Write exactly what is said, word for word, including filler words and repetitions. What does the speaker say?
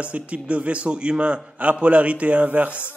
Ce type de vaisseau humain à polarité inverse.